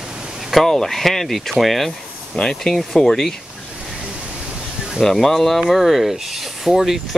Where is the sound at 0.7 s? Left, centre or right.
Centre.